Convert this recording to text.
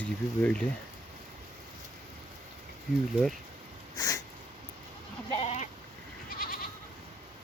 Gibi böyle büyüler.